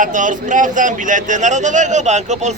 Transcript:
Sprawdzam bilety Narodowego Banku Polskiego.